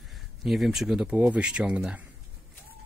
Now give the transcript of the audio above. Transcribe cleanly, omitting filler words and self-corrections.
Nie wiem, czy go do połowy ściągnę.